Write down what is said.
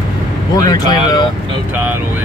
We're going to clean it up. No title.